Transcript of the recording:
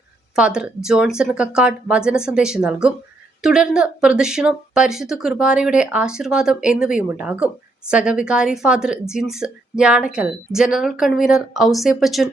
Father Johnson Kakkad വചന സന്ദേശം നൽകും. തുടർന്ന് പ്രദക്ഷിണം, പരിശുദ്ധ കുർബാനയുടെ ആശീർവാദം എന്നിവയുമുണ്ടാകും. സഹവികാരി father Jins Njanakkal, general convener Ouseppachan.